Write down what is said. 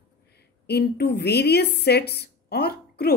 into various sets or groups.